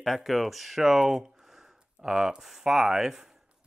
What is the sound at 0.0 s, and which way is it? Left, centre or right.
Speech, centre.